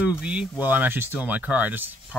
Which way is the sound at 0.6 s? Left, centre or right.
Right.